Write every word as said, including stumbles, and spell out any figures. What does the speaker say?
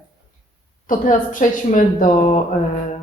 To teraz przejdźmy do